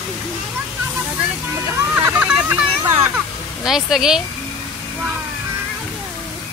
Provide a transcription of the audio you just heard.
Nice lagi.